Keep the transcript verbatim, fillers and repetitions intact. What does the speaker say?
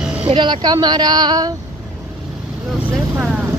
Mira la cámara. No sé, para.